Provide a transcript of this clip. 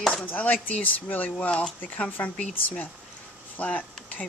These ones, I like these really well. They come from Beadsmith, flat type.